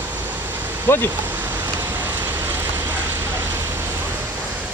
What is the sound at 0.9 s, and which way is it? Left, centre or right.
Speech, left.